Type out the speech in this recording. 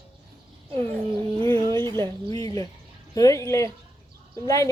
เออ เฮ้ยอีกแล้ว เฮ้ยอีกแล้ว เฮ้ยอีกแล้ว น้ำลาย